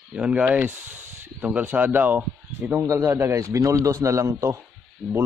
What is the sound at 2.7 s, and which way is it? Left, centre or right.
A man's voice, right.